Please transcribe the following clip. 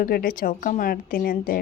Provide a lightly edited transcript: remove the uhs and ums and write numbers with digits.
ಆಲೂಗಡ್ಡೆ ಚೌಕ ಮಾಡ್ತೀನಿ ಅಂತ.